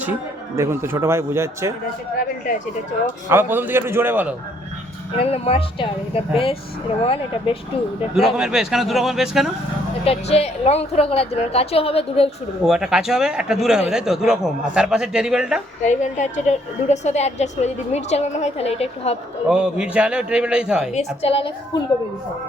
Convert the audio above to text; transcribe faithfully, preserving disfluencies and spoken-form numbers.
দেখুন তো ছোট ভাই বোঝাচ্ছে। এটা হচ্ছে ট্রাভেলটা আছে, এটা হচ্ছে অক্স। আবার প্রথম থেকে একটু জোরে বলো। এটা হলো মাস্টার, এটা বেস, এটা ওয়ান, এটা বেস টু, এটা দু রকমের বেস কেন? দু রকমের বেস কেন? এটা হচ্ছে লং থ্রো করার জন্য, কাছেও হবে দূরেও ছুটবে। ও, একটা কাছে হবে, একটা দূরে হবে, তাই তো? দু রকম। আর তার পাশে টেরিবেলটা? ট্রাভেলটা হচ্ছে এটা দুটোর সাথে অ্যাডজাস্ট করে, যদি মিড চালানো হয় তাহলে এটা একটু হাফ। ও, মিড চালালে টেরিবেলটা দিতে হয়। বেস চালালে ফুল কমে দিতে হবে।